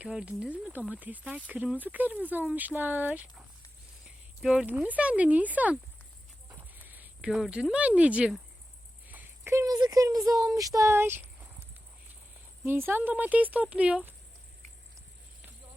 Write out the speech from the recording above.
Gördünüz mü, domatesler kırmızı kırmızı olmuşlar. Gördün mü sen de Nisan? Gördün mü anneciğim? Kırmızı kırmızı olmuşlar. Nisan domates topluyor.